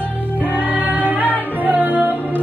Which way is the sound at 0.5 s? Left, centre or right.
Right.